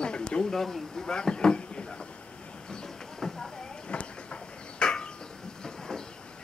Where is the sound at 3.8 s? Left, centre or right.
Left.